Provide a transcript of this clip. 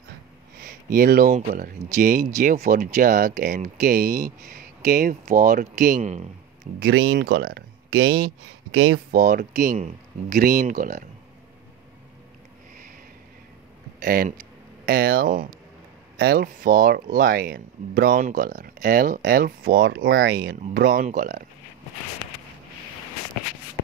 Yellow color. J, J for jug, and K, K for king, green color. K, K for king, green color. And L, L for lion, brown color. L, L for lion, brown color.